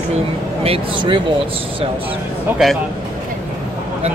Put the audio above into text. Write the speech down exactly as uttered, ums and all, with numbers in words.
To make three volts cells. Okay. And